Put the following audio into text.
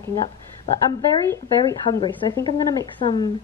Up. But I'm very, very hungry, so I think I'm gonna make some.